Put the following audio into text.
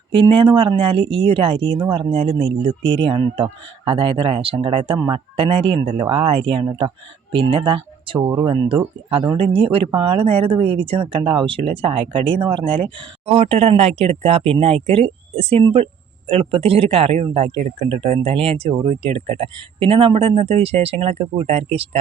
പിന്നെയെന്ന് പറഞ്ഞാൽ ഈ ഒരു അരി എന്ന് പറഞ്ഞാൽ നെല്ലുത്തിരിയാണ് കേട്ടോ. അതായത് റേഷൻ കടയത്തെ മട്ടനരി ഉണ്ടല്ലോ, ആ അരിയാണ് കേട്ടോ. പിന്നെ ഇതാ ചോറ് വെന്തു. അതുകൊണ്ട് ഇനി ഒരുപാട് നേരം ഇത് വേവിച്ച് നിൽക്കേണ്ട ആവശ്യമില്ല. ചായക്കടി എന്ന് പറഞ്ഞാൽ ഓട്ടട ഉണ്ടാക്കിയെടുക്കുക. പിന്നെ അതിക്കൊരു സിമ്പിൾ എളുപ്പത്തിലൊരു കറി ഉണ്ടാക്കിയെടുക്കുന്നുണ്ട് കേട്ടോ. എന്തായാലും ഞാൻ ചോറ് ഊറ്റിയെടുക്കട്ടെ. പിന്നെ നമ്മുടെ ഇന്നത്തെ വിശേഷങ്ങളൊക്കെ കൂട്ടുകാർക്ക് ഇഷ്ടം.